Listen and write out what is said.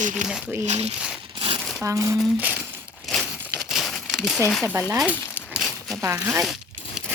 Pwede na to eh pang design sa balay, sa bahay.